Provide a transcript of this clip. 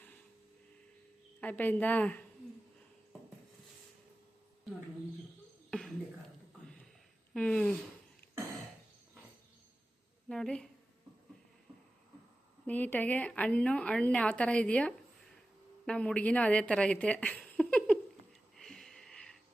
అయిపోయిందా? ನೋಡಿ, ನೀಟಾಗಿ ಹಣ್ಣು ಯಾವ ಥರ ಇದೆಯೋ ನಮ್ಮ ಹುಡುಗಿನೂ ಅದೇ ಥರ ಐತೆ.